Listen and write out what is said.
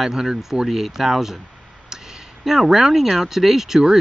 548,000. Now, rounding out today's tour